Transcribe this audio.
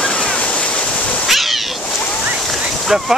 Is that fun?